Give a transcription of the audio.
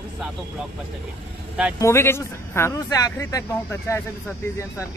सातों blockbuster hit. Movie के, हाँ। शुरू से आखिरी तक बहुत अच्छा है। ऐसे भी सतीश जैन सर।